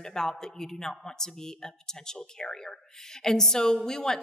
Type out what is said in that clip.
About that you do not want to be a potential carrier. And so we want